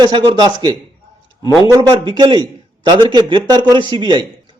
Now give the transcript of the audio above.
সাগর দাসকে। মঙ্গলবার বিকেলেই তাদেরকে গ্রেপ্তার করে সিবিআই।